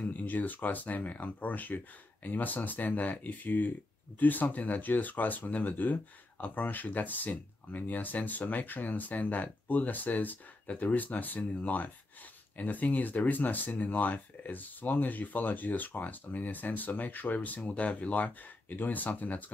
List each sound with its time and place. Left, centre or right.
0.1 s speech: left
17.6 s speech: centre